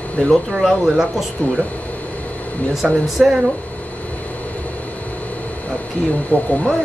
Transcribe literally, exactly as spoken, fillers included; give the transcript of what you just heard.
Del otro lado de la costura. Comienzan en cero. Aquí un poco más.